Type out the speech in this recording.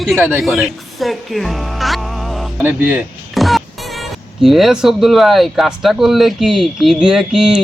কি কায়দায় করে, মানে বিয়ে। কি রে সবদুল ভাই, কাজটা করলে কি কি দিয়ে কি?